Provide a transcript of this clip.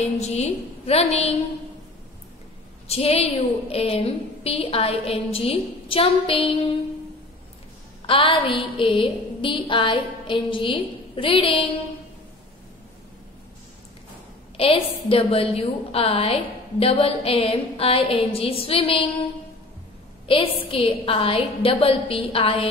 N G running, J U M P I N G jumping, R E A D I N G reading, S W I M M I N G swimming, S K I P P I.